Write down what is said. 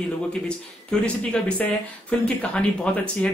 लोगों के बीच क्यूरियोसिटी का विषय है। फिल्म की कहानी बहुत अच्छी है।